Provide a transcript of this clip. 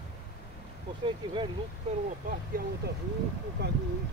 Vocês tiveram lucro por uma parte e a outra ruim por causa do.